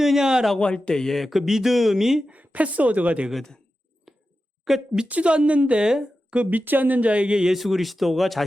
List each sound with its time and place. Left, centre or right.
0.0 s a man's voice: centre
0.6 s speech: centre
2.2 s speech: right
4.7 s speech: centre
5.0 s speech: right
5.8 s a woman's voice: centre
6.4 s speech: right; by 7.6 s centre
7.6 s speech: centre